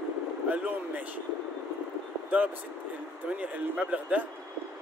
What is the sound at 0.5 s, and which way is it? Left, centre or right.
Speech, centre.